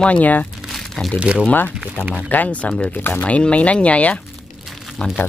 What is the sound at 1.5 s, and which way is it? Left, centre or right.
Speech, left.